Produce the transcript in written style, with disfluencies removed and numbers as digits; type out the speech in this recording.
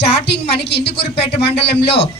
Starting మనకి ఇందుకూరుపేట మండలంలో.